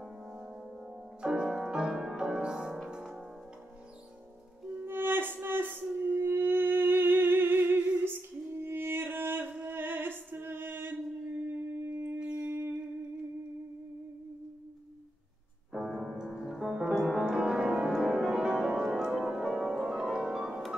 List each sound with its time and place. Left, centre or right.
0.0 s music: centre
4.6 s music: right
10.4 s a sound: right
11.9 s shofar: right
12.2 s wind instrument: centre
12.4 s music: right
15.7 s music: centre